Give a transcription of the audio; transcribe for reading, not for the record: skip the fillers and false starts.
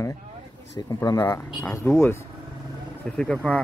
Né? Você comprando as duas, você fica com